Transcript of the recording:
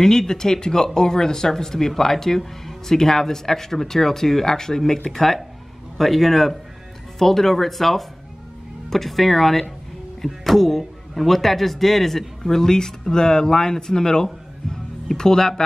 You need the tape to go over the surface to be applied to, so you can have this extra material to actually make the cut. But you're gonna fold it over itself, put your finger on it, and pull. And what that just did is it released the line that's in the middle. You pull that back.